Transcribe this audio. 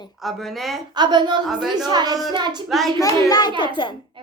Abone. Abone olun, zil Abone olun, işaretini açıp like bildirimleri Like atın.